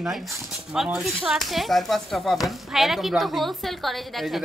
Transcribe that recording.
নাই, অল্প কিছু আছে, 4-5টা পাবেন। ভাইরা কিন্তু হোলসেল করে, যে দেখেন।